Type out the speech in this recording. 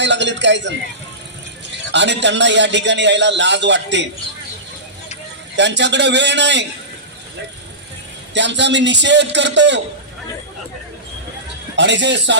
लागलेत काही जण आणि त्यांना या ठिकाणी यायला लाज वाटते, त्यांच्याकडे वेळ नाही, त्यांचा मी निषेध करतो. आणि जे